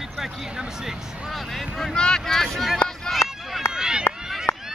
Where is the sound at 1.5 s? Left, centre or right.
Centre.